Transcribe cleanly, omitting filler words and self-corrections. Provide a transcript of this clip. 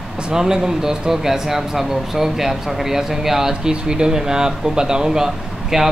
अस्सलाम वालेकुम दोस्तों, कैसे हैं आप सब? होप सो कि आप सब खैरियत से होंगे। आज की इस वीडियो में मैं आपको बताऊंगा कि आप।